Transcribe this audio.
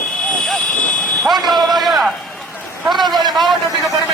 மூன்றாவதாக திருநெல்வேலி மாவட்டத்துக்கு பெருமை.